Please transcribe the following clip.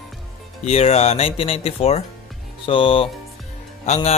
Year 1994. So, ang